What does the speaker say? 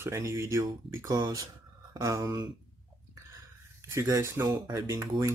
Any video because if you guys know, I've been going